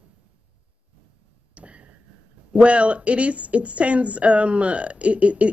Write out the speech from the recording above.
Well, it sends,